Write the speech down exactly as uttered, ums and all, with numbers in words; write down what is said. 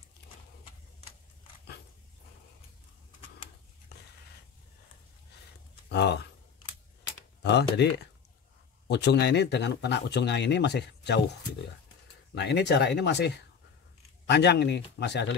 Oh. Oh, jadi ujungnya ini dengan kena ujungnya ini masih jauh gitu ya. Nah, ini jarak ini masih panjang, ini masih ada.